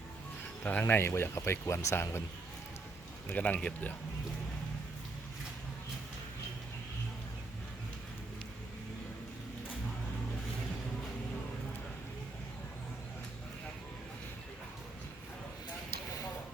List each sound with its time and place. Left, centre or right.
0.6 s speech: left
0.9 s speech: left
3.3 s speech: left